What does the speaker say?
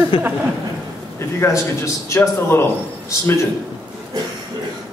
If you guys could just a little smidgen.